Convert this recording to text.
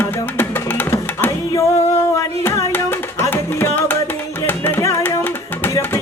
ஐயோ அநியாயம், அகதியாவது என்ன நியாயம்? பிறப்பில்.